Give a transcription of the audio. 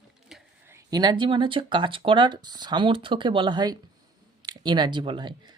Energy মানে হচ্ছে কাজ করার সামর্থ্যকে বলা হয় এনার্জি বলা হয়।